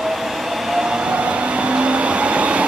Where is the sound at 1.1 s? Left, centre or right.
Right.